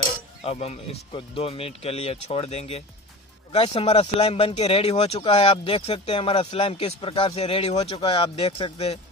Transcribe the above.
अब हम इसको 2 मिनट के लिए छोड़ देंगे। गाइस हमारा स्लाइम बन के रेडी हो चुका है। आप देख सकते हैं हमारा स्लाइम किस प्रकार से रेडी हो चुका है, आप देख सकते हैं।